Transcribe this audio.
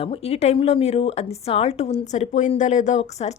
ఈ టైంలో మీరు అది సాల్ట్ సరిపోయిందా లేదా ఒకసారి.